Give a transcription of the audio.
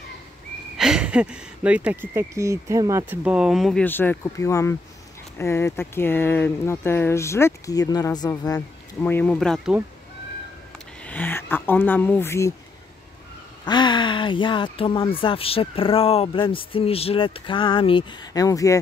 No i taki temat, bo mówię, że kupiłam takie, no te żyletki jednorazowe mojemu bratu, a ona mówi, a ja to mam zawsze problem z tymi żyletkami. Ja mówię,